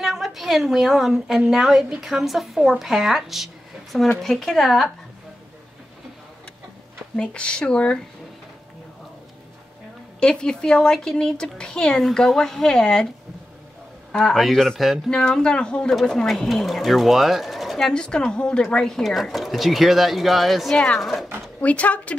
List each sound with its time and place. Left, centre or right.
0.0 s a woman's voice: centre
7.2 s speech: centre
10.2 s speech: centre
12.0 s speech: centre
14.3 s speech: centre
15.0 s speech: centre
17.8 s speech: centre
20.7 s speech: centre
21.5 s speech: left